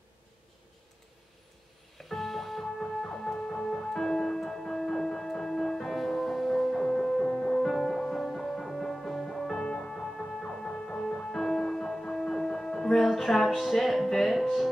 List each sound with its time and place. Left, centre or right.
2.0 s music: centre
2.8 s music: centre
6.8 s music: centre
11.4 s music: centre